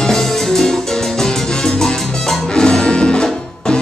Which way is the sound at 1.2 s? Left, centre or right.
Centre.